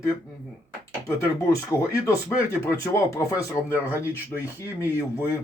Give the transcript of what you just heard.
Петербурзького і до смерті працював професором неорганічної хімії в